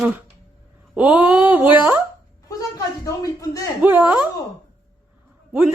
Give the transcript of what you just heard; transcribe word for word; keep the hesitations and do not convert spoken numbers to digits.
오, 뭐야? 포장까지 너무 이쁜데. 뭐야? 어. 뭔?